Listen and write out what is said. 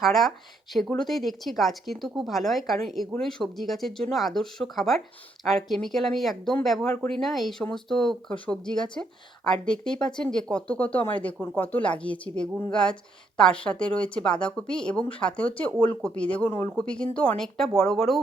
ছাড়া সেগুলোতেই দেখছি গাছ কিন্তু খুব ভালো হয়, কারণ এগুলোই সবজি গাছের জন্য আদর্শ খাবার। আর কেমিক্যাল আমি একদম ব্যবহার করি না এই সমস্ত সবজি গাছে। আর দেখতেই পাচ্ছেন যে কত কত আমার দেখুন কত লাগিয়েছি বেগুন গাছ, তার সাথে রয়েছে বাঁধাকপি এবং সাথে হচ্ছে ওলকপি। দেখুন ওলকপি কিন্তু অনেকটা বড় বড়।